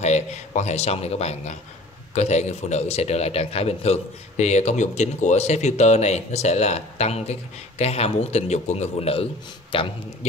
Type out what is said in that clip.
Quan hệ xong thì các bạn, cơ thể người phụ nữ sẽ trở lại trạng thái bình thường. Thì công dụng chính của Sex Filter này nó sẽ là tăng cái ham muốn tình dục của người phụ nữ, giúp.